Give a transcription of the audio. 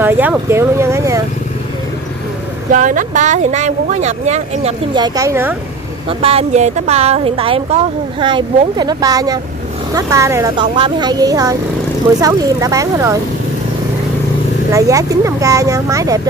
Rồi giá 1 triệu luôn nha cả nhà. Rồi Note 3 thì nay em cũng có nhập nha, em nhập thêm vài cây nữa. Note 3 em về tới 3, hiện tại em có 2 4 cây Note 3 nha. Note 3 này là toàn 32 GB thôi, 16 GB em đã bán hết rồi. Là giá 900k nha, máy đẹp.